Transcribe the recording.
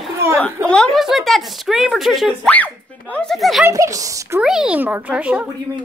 What was with that scream, Patricia? What was with that high-pitched scream, Patricia? What do you mean?